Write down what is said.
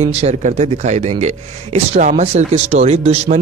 Share करते दिखाई देंगे। इस ड्रामा सीरियल की स्टोरी दुश्मनी।